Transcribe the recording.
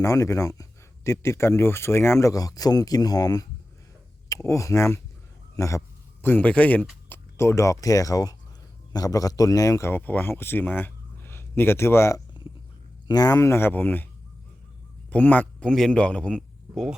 เนาะนี่พี่น้องติดติดกันอยู่สวยงามแล้วก็ส่งกลิ่นหอม โอ้งาม นะครับเพิ่งไปเคยเห็นตัวดอกแท้เขา นะครับแล้วก็ต้นใหญ่ของเขาเพราะว่าเขาก็ซื้อมา นี่ก็ถือว่า งามนะครับผมนี่ ผมมักผมเห็นดอกแล้วผมโอ้